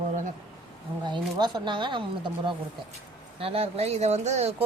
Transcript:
ரூபா. அவங்க 500 ரூவா சொன்னாங்க, நான் 350 ரூபா கொடுத்தேன். நல்லா இருக்குல்ல? இதை வந்து.